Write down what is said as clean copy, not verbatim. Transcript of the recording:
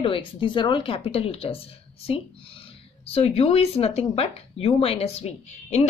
Dou x. These are all capital letters. See? So u is nothing but u minus v. In